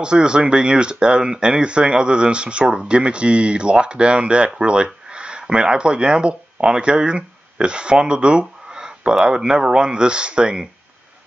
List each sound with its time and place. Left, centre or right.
0.0 s speech: right